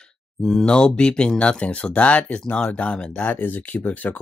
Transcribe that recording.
No beeping, nothing. So that is not a diamond. That is a cubic zirconia.